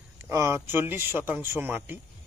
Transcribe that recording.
40% মাটি।